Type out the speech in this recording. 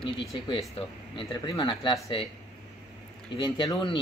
Mi dice questo, mentre prima una classe di 20 alunni.